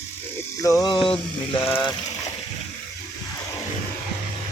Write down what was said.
Itlog nila.